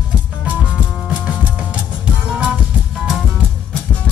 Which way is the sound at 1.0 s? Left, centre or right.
Centre.